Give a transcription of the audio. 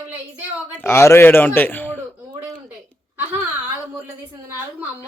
ఇదే ఒకటి. 6 7 ఉంటాయి. మూడే ఉంటాయి. ఆహా, ఆలమూరులో తీసింది 4, మా అమ్మ.